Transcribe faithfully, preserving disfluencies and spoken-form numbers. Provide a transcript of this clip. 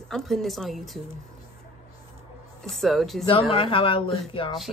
I'm putting this on YouTube. So just don't mind how I look, y'all.